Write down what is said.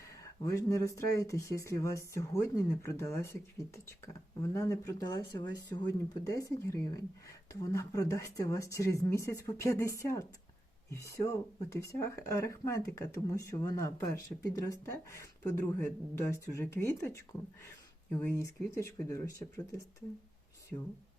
Ви ж не розстраюйтесь, якщо у вас сьогодні не продалася квіточка. Вона не продалася у вас сьогодні по 10 гривень, то вона продасться у вас через місяць по 50. І все, от і вся арифметика, тому що вона, перше, підросте, по-друге, дасть уже квіточку, і ви її з квіточкою дорожче продасте. Все.